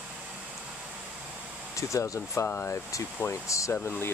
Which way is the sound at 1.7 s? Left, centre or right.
Left.